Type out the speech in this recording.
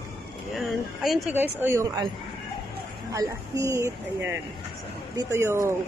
Ayan. Ayan siya guys, oh, yung Al-Ahid. Ayan. So, dito yung